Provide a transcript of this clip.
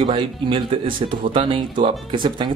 भाई ईमेल से तो होता नहीं, तो आप कैसे बताएंगे?